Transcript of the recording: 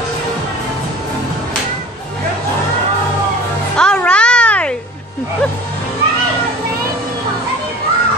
All right.